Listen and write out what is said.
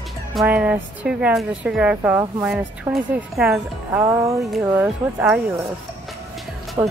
Minus 2 grams of sugar alcohol, minus 26 grams allulose. What's allulose? Well,